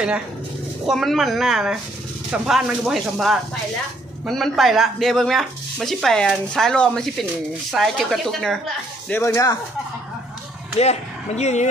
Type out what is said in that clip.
นะ ความมันมั่นหน้านะ สัมภาษณ์มันก็บ่ให้สัมภาษณ์ ไปแล้ว มันไปละ เดเบิ่งแม่ มันสิไปอันซ้ายรอ มันสิเป็นซ้ายเก็บกระตุกนะ เดเบิ่งเด้อ เด มันยืนอยู่